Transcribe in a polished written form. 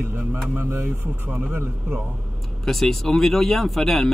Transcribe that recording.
Bilden, men det är ju fortfarande väldigt bra. Precis, om vi då jämför den.